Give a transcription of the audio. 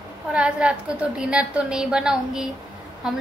और आज रात को तो डिनर तो नहीं बनाऊंगी। हम।